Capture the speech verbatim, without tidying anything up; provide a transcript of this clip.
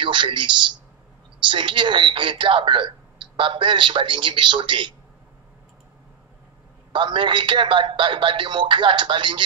Yo Félix. Ce qui est regrettable, Babelge balingi biso te, Baaméricain, badémocrate balingi.